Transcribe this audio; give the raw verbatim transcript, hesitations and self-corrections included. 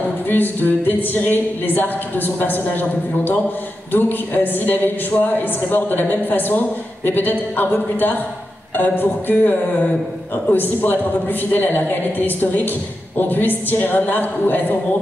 Un peu plus de d'étirer les arcs de son personnage un peu plus longtemps. Donc euh, s'il avait eu le choix, il serait mort de la même façon, mais peut-être un peu plus tard, euh, pour que, euh, aussi pour être un peu plus fidèle à la réalité historique, on puisse tirer un arc où Ethelwold.